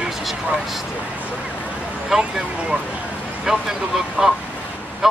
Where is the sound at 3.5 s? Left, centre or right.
Centre.